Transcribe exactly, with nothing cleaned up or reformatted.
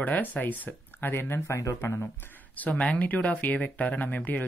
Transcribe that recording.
Size அது என்னன்னு find out பண்ணணும். So magnitude of ஏ வெக்டாரை நம்ம எப்படி?